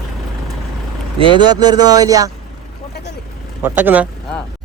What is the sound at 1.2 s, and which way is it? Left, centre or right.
Speech, centre.